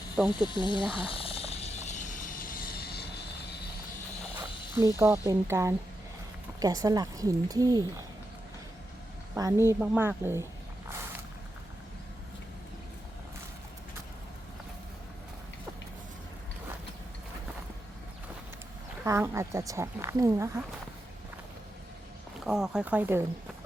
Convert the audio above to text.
ตรงจุดนี้นะคะ นี่ก็เป็นการ แกะสลักหินที่ ปานีตมาก ๆ เลย ทางอาจจะแฉะนิดนึงนะคะ ก็ค่อยๆเดิน